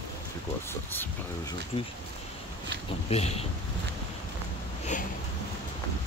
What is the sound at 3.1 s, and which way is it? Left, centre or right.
Speech, left.